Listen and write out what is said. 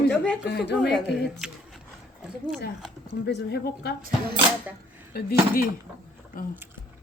좀 했고 응, 좀 이렇게 했지. 자, 건배 좀 해볼까? 니. 어.